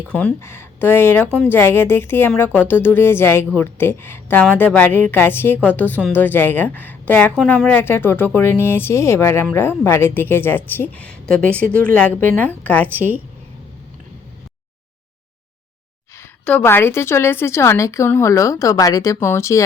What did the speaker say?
দেখুন, তো এরকম জায়গা দেখতেই আমরা কত দূরে যাই ঘুরতে। তো আমাদের বাড়ির কাছেই কত সুন্দর জায়গা। তো এখন আমরা একটা টোটো করে নিয়েছি, এবার আমরা বাড়ির দিকে যাচ্ছি। তো বেশি দূর লাগবে না, কাছেই। তো বাড়িতে চলে এসেছি, অনেকক্ষণ হলো। তো বাড়িতে পৌঁছেই।